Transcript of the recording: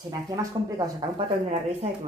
Se me hacía más complicado sacar un patrón de la revista que